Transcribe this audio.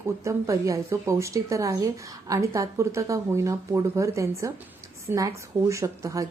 उत्तम पर्याय जो पौष्टिक तर आहे आणि तात्पुरतं का होईना पोटभर त्यांचं स्नॅक्स होऊ शकतं हा.